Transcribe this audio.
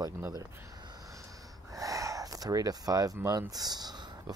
Like another 3 to 5 months.